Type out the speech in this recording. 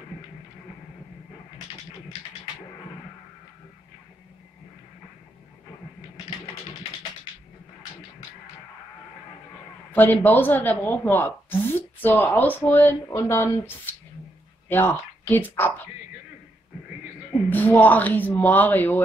Bei dem Bowser, da braucht man so ausholen und dann, ja, geht's ab. Boah, Riesen Mario.